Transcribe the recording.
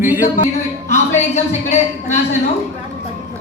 నేను offline exams ఇక్కడే రాశాను.